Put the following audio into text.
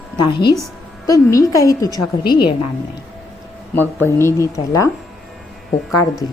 नाहीस तर मी काही तुझ्या घरी येणार नाही. मग बहिणीने त्याला होकार दिला.